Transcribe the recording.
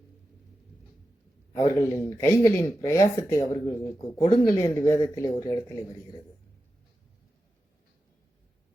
அவர்களின் கைகளின் பிரயாசத்தை அவர்களுக்கு கொடுங்கள் என்று வேதத்திலே ஒரு இடத்திலே வருகிறது.